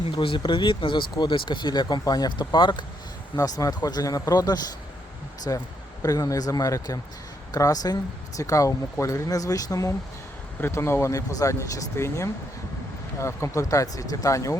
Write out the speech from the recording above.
Друзі, привіт! На зв'язку одеська філія компанії «Автопарк». У нас надходження на продаж. Це пригнаний з Америки красень в цікавому кольорі незвичному, притонований по задній частині, в комплектації Titanium.